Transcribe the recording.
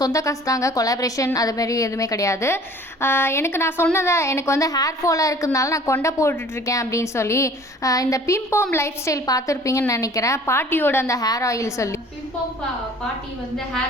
சொந்த காசு தாங்க, கொலாபரேஷன் அது மாதிரி எதுவுமே கிடையாது. எனக்கு நான் சொன்னதை, எனக்கு வந்து ஹேர் ஃபாலாக இருக்கிறதுனால நான் கொண்டை போட்டுட்ருக்கேன் அப்படின்னு சொல்லி இந்த பிம்போம் லைஃப் ஸ்டைல் பார்த்துருப்பீங்கன்னு நினைக்கிறேன். பாட்டியோட அந்த ஹேர் ஆயில் சொல்லி பிம்போம் பாட்டி வந்து ஹேர்.